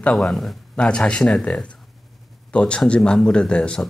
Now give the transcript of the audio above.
다고 하는 거예요. 나 자신에 대해서, 또 천지 만물에 대해서.